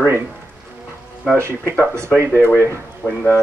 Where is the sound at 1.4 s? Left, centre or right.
Right.